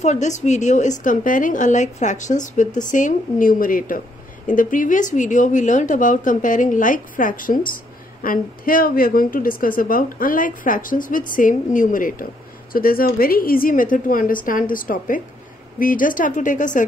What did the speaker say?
For this video is comparing unlike fractions with the same numerator. In the previous video, we learnt about comparing like fractions, and here we are going to discuss about unlike fractions with same numerator. So there's a very easy method to understand this topic. We just have to take a circle.